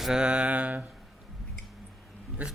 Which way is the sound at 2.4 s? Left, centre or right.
Right.